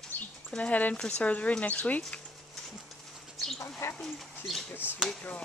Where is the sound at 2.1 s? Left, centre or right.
Centre.